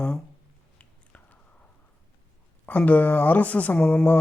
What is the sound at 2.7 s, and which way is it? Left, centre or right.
Speech, centre.